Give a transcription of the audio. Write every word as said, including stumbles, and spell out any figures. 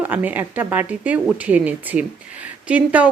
আমি একটা বাটিতে উঠিয়ে নিচ্ছি। চিন্তাও।